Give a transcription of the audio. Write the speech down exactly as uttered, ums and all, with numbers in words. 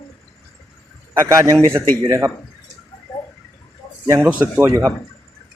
อาการยังมีสติอยู่นะครับ ยังรู้สึกตัวอยู่ครับ